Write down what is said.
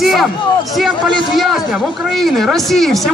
Всем, всем политвязням Украины, России, всего.